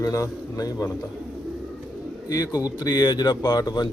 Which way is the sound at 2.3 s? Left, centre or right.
Left.